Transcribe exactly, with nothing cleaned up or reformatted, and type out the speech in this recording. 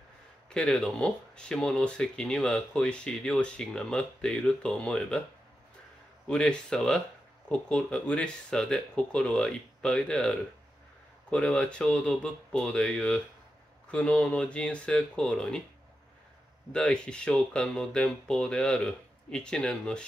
けれども、下関には恋しい両親が待っていると思えば、嬉しさは心、嬉しさで心はいっぱいである。これはちょうど仏法でいう苦悩の人生航路に、大悲召喚の電報である一年の。